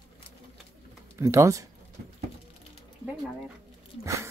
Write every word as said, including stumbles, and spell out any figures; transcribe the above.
Entonces. Venga, a ver.